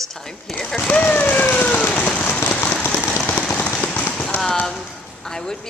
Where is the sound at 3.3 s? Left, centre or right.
Left.